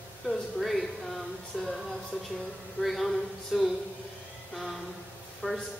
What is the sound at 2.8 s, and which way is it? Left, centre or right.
Speech, centre.